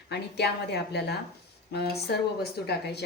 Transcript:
आणि त्यामध्ये आपल्याला सर्व वस्तू टाकायच्या.